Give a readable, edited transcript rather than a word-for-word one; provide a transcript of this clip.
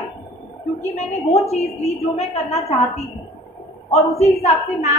क्योंकि मैंने वो चीज़ ली जो मैं करना चाहती थी और उसी हिसाब से।